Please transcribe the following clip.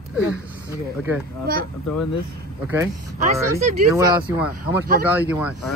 Okay. Okay. I'm throwing this. Okay. I saw some dude. And what else you want? How much more value do you want?